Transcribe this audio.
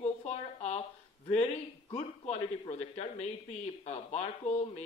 Go for a very good quality projector, may it be Barco, may